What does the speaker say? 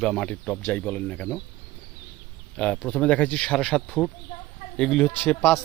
বা মাটির টব যাই বলেন না কেন। প্রথমে দেখাচ্ছি 7.5 ফুট, এগুলি হচ্ছে 5।